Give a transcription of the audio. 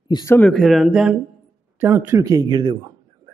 İslam ülkelerinden yani Türkiye'ye girdi bu.